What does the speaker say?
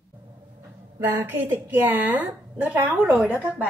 Và khi thịt gà nó ráo rồi đó các bạn.